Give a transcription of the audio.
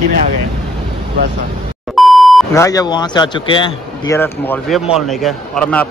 में आ गए थोड़ा सा। गाइस जब वहाँ से आ चुके हैं DLF mall, web mall नहीं गए। और मैं।